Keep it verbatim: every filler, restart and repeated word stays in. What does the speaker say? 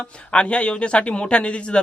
आणि ह्या योजनेसाठी मोठ्या निधीची.